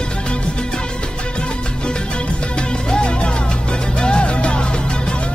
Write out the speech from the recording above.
(no speech)